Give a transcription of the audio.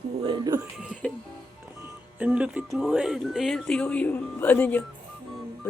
Mo, El. Ang lupit mo, El. Ayan, tingnan mo yung ano niya.